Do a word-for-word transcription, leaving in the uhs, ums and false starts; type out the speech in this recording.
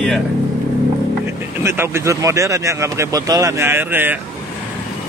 Iya. Ini tahu gejrot modern ya, nggak pakai botolan ya airnya ya.